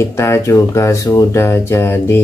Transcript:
Kita juga sudah jadi.